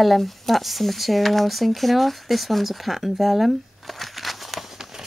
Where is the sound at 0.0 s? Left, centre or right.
Centre.